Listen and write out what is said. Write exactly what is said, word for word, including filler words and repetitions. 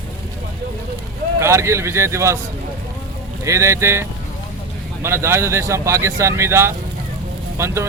కార్గిల్ విజయ్ దివస్ ఏదైతే మన దాయాది దేశం పాకిస్తాన్ మీద పంతొమ్మిది.